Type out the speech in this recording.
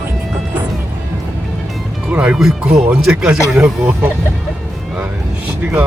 있는 것 같습니다. 그걸 알고 있고 언제까지 오냐고. 아, 시리가.